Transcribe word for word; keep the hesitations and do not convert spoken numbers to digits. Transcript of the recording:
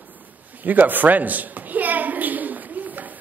You got friends. Yeah.